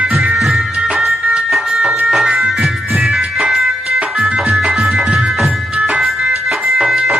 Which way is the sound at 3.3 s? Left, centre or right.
Centre.